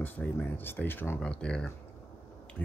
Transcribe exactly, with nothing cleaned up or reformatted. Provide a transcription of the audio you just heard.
Say, man, just stay strong out there.